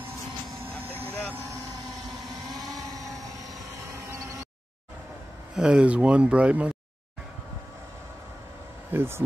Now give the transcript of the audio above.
That is one bright mother. It's